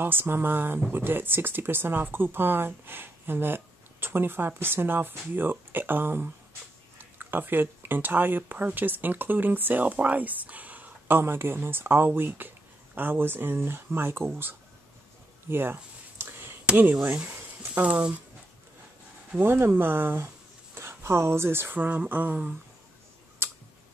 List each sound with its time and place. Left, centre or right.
0.0 s speech: right
11.1 s speech: right
15.4 s a sound: right
17.8 s speech: right
19.4 s speech: right
23.4 s tick: right